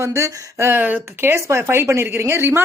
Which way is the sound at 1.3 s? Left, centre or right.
Right.